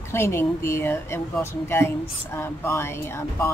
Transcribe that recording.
Cleaning their ill-gotten gains by